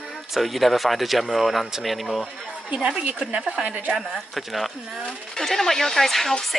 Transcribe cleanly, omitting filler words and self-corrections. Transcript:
So you never find a Gemma or an Anthony anymore? You could never find a Gemma. Could you not? No. I don't know what your guys' house